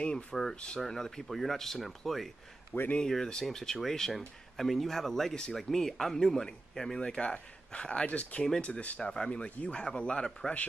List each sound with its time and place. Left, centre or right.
0.0 s speech: centre
3.0 s speech: centre